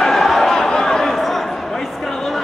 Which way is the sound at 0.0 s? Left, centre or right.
Centre.